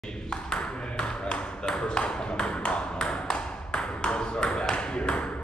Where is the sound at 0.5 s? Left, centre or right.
Left.